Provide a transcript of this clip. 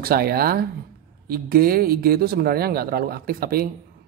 Saya, IG itu sebenarnya nggak terlalu aktif, tapi